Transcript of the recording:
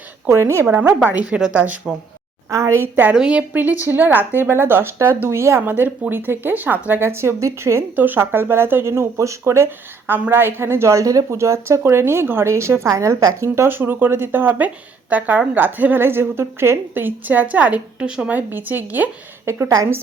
করে নিয়ে এবার আমরা বাড়ি ফেরত আসবো। আর এই 13ই এপ্রিলই ছিল রাতের বেলা 10টা 2-এ আমাদের পুরী থেকে সাঁতরাগাছি অবধি ট্রেন। তো সকালবেলাতে ওই জন্য উপোস করে আমরা এখানে জল ঢেলে পুজো আচ্চা করে নিয়ে ঘরে এসে ফাইনাল প্যাকিংটাও শুরু করে দিতে হবে। তার কারণ রাতের বেলায় যেহেতু ট্রেন, তো ইচ্ছে আছে আর একটু সময় বিচে গিয়ে একটু টাইম।